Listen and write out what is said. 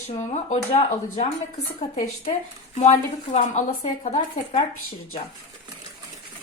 Karışımımı ocağa alacağım ve kısık ateşte muhallebi kıvamı alasaya kadar tekrar pişireceğim.